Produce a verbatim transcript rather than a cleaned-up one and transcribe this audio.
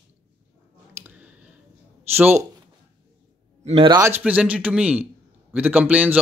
So Mehraj presented to me with the complaints.